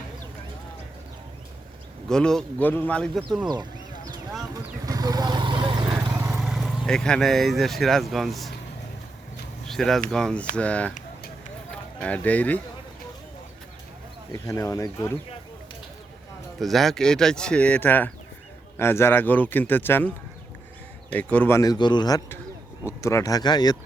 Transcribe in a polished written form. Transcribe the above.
গরুর মালিকদের তুলবো। এখানে এই যে সিরাজগঞ্জ ডেইরি, এখানে অনেক গরু। তো যাই হোক, এটা যারা গরু কিনতে চান, এই কোরবানির গরুর হাট, উত্তরা, ঢাকা। এর।